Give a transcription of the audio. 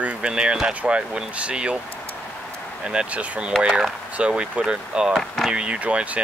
Groove in there, and that's why it wouldn't seal, and that's just from wear. So we put a new U-joints in.